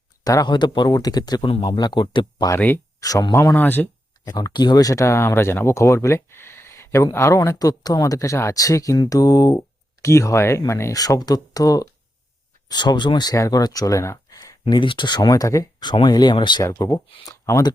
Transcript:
তারা হয়তো পরবর্তী ক্ষেত্রে কোনো মামলা করতে পারে, সম্ভাবনা আছে। এখন কী হবে সেটা আমরা জানাবো খবর পেলে। এবং আরও অনেক তথ্য আমাদের কাছে আছে, কিন্তু কি হয় মানে সব তথ্য সবসময় শেয়ার করা চলে না, নির্দিষ্ট সময় থাকে, সময় এলেই আমরা শেয়ার করব। আমাদের।